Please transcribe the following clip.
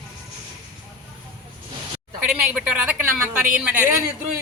ಕಡಿಮೆ ಆಗಿಬಿಟ್ಟವ್ರ. ಅದಕ್ಕೆ ನಮ್ಮಂತಾರ ಏನ್ ಮಾಡ್ಯಾರ? ಏನಿದ್ರು.